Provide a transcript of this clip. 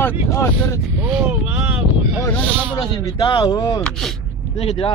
Oh, vamos. Oh, no, somos los invitados, weón. Tienes que tirar.